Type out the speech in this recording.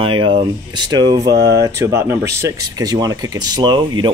My stove to about number 6 because you want to cook it slow. You don't